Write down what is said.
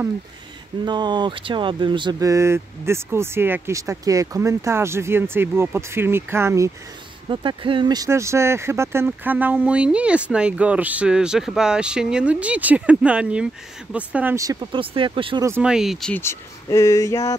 No, chciałabym, żeby dyskusje, jakieś takie komentarze więcej było pod filmikami. No tak myślę, że chyba ten kanał mój nie jest najgorszy, że chyba się nie nudzicie na nim, bo staram się po prostu jakoś urozmaicić. Ja